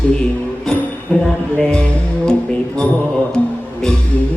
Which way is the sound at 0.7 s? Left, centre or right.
Centre.